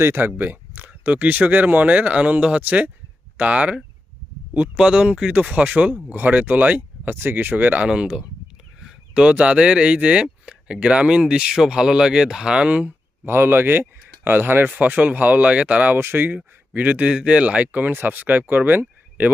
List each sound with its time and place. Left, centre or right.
0.0 s speech: right
4.8 s speech: centre
7.9 s speech: centre
13.2 s speech: right
16.0 s speech: right